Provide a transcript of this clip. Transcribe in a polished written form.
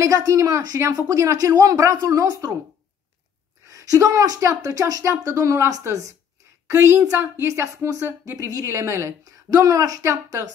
Legat inima și ne-am făcut din acel om brațul nostru. Și Domnul așteaptă, ce așteaptă Domnul astăzi? Căința este ascunsă de privirile mele. Domnul așteaptă.